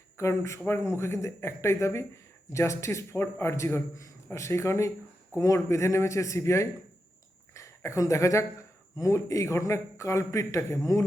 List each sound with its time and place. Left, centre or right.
0.2 s a man's voice: left